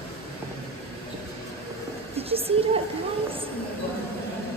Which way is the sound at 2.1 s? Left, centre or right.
Right.